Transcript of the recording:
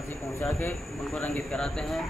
पहुंचा के उनको रंगित कराते हैं।